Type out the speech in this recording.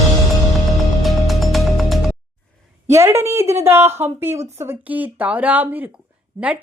ಎರಡನೇ ದಿನದ ಹಂಪಿ ಉತ್ಸವಕ್ಕೆ ತಾರಾ ಮೆರುಗು. ನಟ.